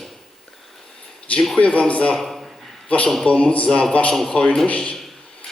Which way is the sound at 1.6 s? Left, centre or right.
Left.